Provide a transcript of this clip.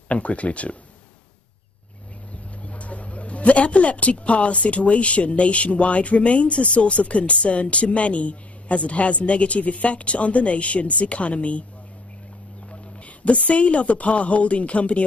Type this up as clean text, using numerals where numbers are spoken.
And quickly too. The epileptic power situation nationwide remains a source of concern to many, as it has negative effect on the nation's economy. The sale of the Power Holding Company.